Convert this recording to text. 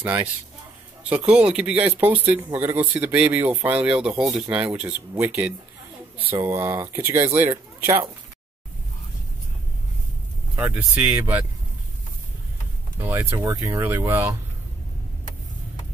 Nice. So cool. I'll keep you guys posted. We're going to go see the baby. We'll finally be able to hold it tonight, which is wicked. So catch you guys later. Ciao. Hard to see, but the lights are working really well.